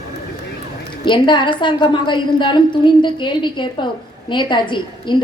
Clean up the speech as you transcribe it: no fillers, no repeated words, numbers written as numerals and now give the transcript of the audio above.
எந்த அரசாங்கமாக இருந்தாலும் துணிந்து கேள்வி கேட்ப நேதாஜி. இன்று.